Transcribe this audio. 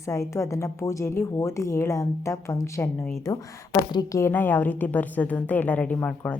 ಆಯಿತು. ಅದನ್ನು ಪೂಜೆಯಲ್ಲಿ ಓದಿ ಹೇಳೋಂಥ ಫಂಕ್ಷನ್ನು ಇದು. ಪತ್ರಿಕೆನ ಯಾವ ರೀತಿ ಬರ್ಸೋದು ಅಂತ ಎಲ್ಲ ರೆಡಿ ಮಾಡ್ಕೊಳೋದು.